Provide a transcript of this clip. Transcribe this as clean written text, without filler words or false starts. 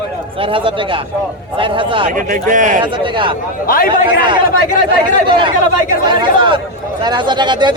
4000 টাকা, 4000, 4000 টাকা। 4000 টাকা দিয়ে।